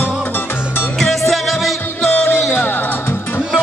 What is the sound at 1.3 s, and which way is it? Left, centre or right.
Music, centre.